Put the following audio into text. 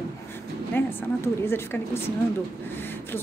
né? Essa natureza de ficar negociando.